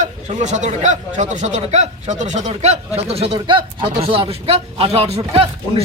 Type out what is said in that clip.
16 17 টাকা, 17 17 টাকা, 17 17 টাকা, 17 17 টাকা, 17 18 টাকা, 18 18 টাকা, 19।